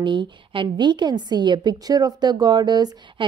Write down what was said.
And we can see a picture of the goddess.